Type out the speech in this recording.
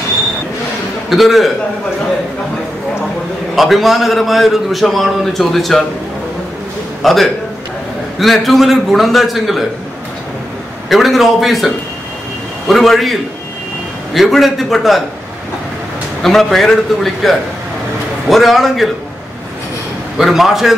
ഇതൊരു അഭിമാനകരമായ ഒരു നിമിഷമാണോ എന്ന് ചോദിച്ചാൽ അതെ. ഇതിന് ഏറ്റവും വലിയൊരു ഗുണം എന്താ വെച്ചെങ്കിൽ, എവിടെയെങ്കിലും ഓഫീസിൽ, ഒരു വഴിയിൽ എവിടെ എത്തിപ്പെട്ടാൽ നമ്മളെ പേരെടുത്ത് വിളിക്കാൻ ഒരാളെങ്കിലും ഒരു മാഷെ.